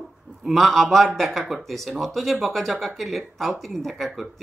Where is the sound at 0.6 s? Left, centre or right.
Centre.